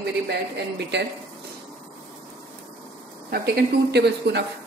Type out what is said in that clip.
Very bad and bitter. I've taken 2 tablespoons of